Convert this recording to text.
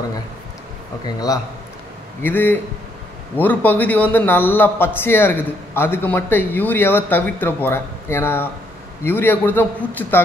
ஓகேங்களா? இது ஒரு பகுதி வந்து நல்லா பச்சையாக இருக்குது, அதுக்கு மட்டும் யூரியாவை தவிர்த்துற போகிறேன். ஏன்னா யூரியா கொடுத்தா பூச்சி.